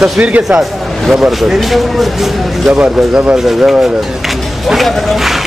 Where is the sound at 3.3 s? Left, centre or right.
Centre.